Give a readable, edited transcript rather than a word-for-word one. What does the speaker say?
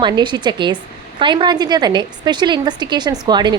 അന്വേഷിച്ച കേസ് ക്രൈംബ്രാഞ്ചിന്റെ തന്നെ special investigation സ്ക്വാഡിന്.